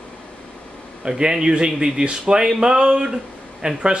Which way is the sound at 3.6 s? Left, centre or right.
Right.